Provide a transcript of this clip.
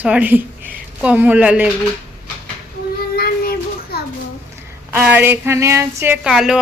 Sorry, কমলা লেবু। আর এখানে আছে কালো।